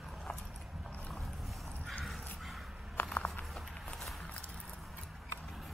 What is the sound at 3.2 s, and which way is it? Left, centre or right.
Run, left.